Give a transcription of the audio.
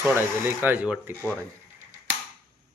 सोडायचं लई काळजी वाटते पोरांची.